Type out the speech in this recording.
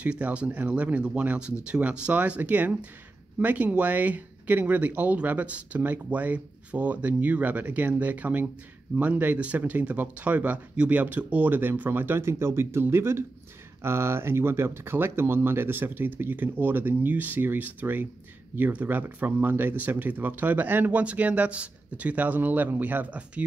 2011 in the 1 ounce and the 2 ounce size. Again, making way, getting rid of the old rabbits to make way for the new rabbit. Again, they're coming Monday the 17th of October. You'll be able to order them from. I don't think they'll be delivered, and you won't be able to collect them on Monday the 17th, but you can order the new Series 3 Year of the Rabbit from Monday the 17th of October. And once again, that's the 2011. We have a few